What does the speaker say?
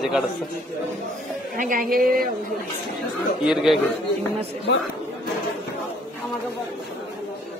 কাটাচ্ছে। ইয়ের গায়ে। আমাকে।